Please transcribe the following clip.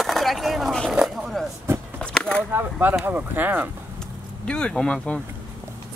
Dude, I can't even hold it. Hold up. I was about to have a cramp. Dude. Hold my phone.